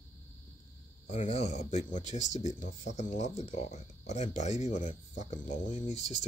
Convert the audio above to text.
I don't know, I beat my chest a bit and I fucking love the guy. I don't baby him, I don't fucking lolly him. He's just